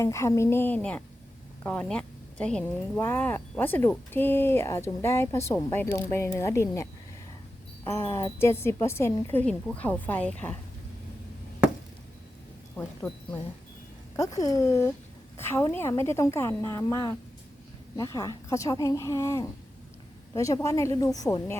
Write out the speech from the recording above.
คามิเน่เนี่ย ก่อนเนี้ยจะเห็นว่าวัสดุที่จุ๋มได้ผสมไปลงไปในเนื้อดินเนี่ย70%คือหินภูเขาไฟค่ะ โอ้ยหลุดมือ ก็คือเขาเนี่ยไม่ได้ต้องการน้ำมาก นะคะ เขาชอบแห้งๆ โดยเฉพาะในฤดูฝนเนี่ย